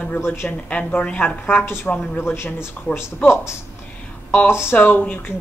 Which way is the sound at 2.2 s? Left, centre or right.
Left.